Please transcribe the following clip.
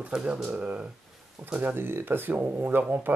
Au travers des, parce qu'on ne leur rend pas.